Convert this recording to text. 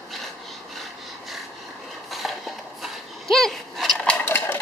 Get it.